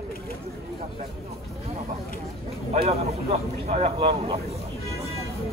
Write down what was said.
Ayağını uzatmıştı, ayaklarını uzattılar.